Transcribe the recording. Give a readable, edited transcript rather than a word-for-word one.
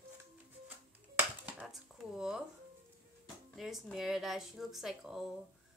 That's cool. There's Merida. She looks like all